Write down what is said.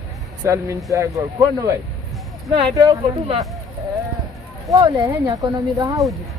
Salmintagol, kono way. Na ɗo ko ɗuma. Wowle heña kono miɗo hawji.